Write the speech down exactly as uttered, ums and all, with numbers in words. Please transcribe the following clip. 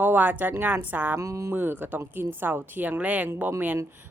ราะว่าจัดงานสามมื้อก็ต้องกินเช้าเที่ยงแลงบ่แม่น